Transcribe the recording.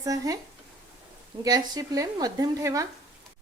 आहे. गॅसची फ्लेम मध्यम ठेवा.